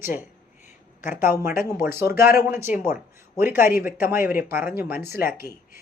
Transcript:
കർത്താവ് മടങ്ങുമ്പോൾ, സ്വർഗാരോഹണം ചെയ്യുമ്പോൾ ഒരു കാര്യം വ്യക്തമായി അവരെ പറഞ്ഞു മനസ്സിലാക്കി.